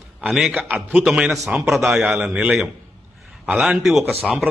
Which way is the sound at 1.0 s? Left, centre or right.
Centre.